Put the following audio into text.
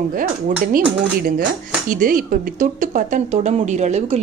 உடனே மூடிடுங்க. இது இப்போ இப்படி தொட்டு பார்த்தா தொட முடிகிற அளவுக்கு.